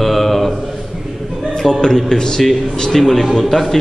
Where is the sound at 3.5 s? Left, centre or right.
Centre.